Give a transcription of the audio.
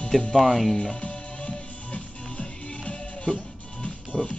Divine.